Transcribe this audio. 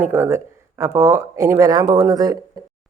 അപ്പോൾ ഇനി വരാൻ പോകുന്നത്.